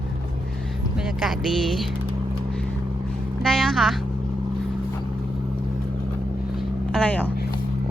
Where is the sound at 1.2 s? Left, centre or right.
Centre.